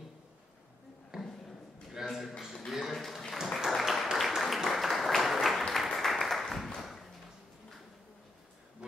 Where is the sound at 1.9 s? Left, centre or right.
Centre.